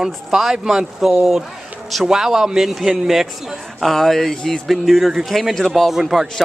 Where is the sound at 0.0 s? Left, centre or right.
Centre.